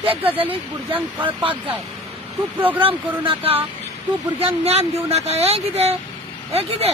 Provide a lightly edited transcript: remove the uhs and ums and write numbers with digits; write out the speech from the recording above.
प्रत्येक गजालीक भुरग्यांक कळपाक जाय. तूं प्रोग्राम करूं नाका, तूं भुरग्यांक ज्ञान दिवं नाका, हें कितें, हें कितें?